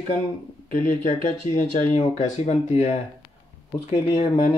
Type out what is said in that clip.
Chicken के लिए क्या क्या चीज़ें चाहिए, वो कैसी बनती है, उसके लिए मैंने।